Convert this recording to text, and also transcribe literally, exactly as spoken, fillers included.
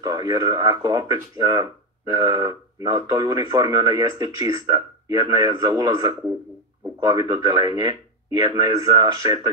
To, jer ako opet na toj uniformi ona jeste čista, jedna je za ulazak u, u COVID odelenje, jedna je za šetanje.